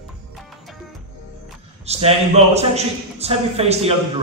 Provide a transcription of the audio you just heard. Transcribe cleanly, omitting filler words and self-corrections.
Standing bow. Let's have you face the other direction.